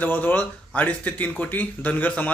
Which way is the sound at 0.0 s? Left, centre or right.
Left.